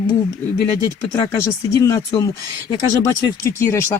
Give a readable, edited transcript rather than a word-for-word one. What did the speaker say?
Був біля дядь Петра, каже, сидів на цьому. Я, каже, бачив, як тютіра йшла.